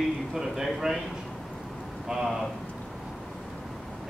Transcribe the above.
You put a date range.